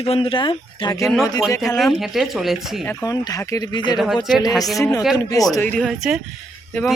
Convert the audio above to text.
বন্ধুরা, ঢাকের নদী দেখালাম, হেঁটে চলেছি। এখন ঢাকের ব্রিজের ওপর চলে এসেছি। নতুন ব্রিজ তৈরি হয়েছে এবং।